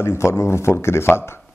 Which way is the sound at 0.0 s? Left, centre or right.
Left.